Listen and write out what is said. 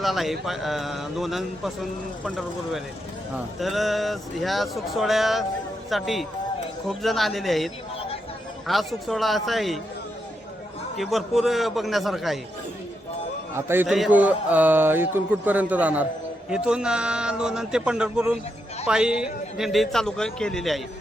आहे लोणंदपासून पंढरपूर वगैरे. तर ह्या सुखसोहळ्यासाठी खूप जण आलेले आहेत. हा सुखसोहळा असा आहे की भरपूर बघण्यासारखा आहे. आता इथून कुठपर्यंत जाणार? इथून लोणंद ते पंढरपूरहून पायी दिंडी चालू केलेली आहे.